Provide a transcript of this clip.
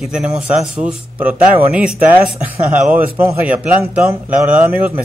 Aquí tenemos a sus protagonistas, a Bob Esponja y a Plankton. La verdad, amigos, me